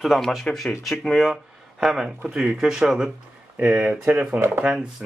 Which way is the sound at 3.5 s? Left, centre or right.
Right.